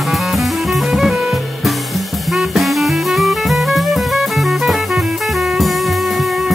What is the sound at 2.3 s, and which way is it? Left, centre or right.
Music, centre.